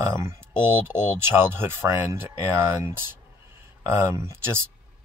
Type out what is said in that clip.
Old childhood friend, and just